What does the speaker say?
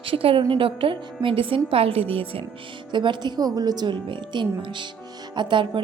সে কারণে doctor medicine পাল্টে দিয়েছেন। তো এবার থেকে ওগুলো চলবে 3 মাস। আর তারপরে।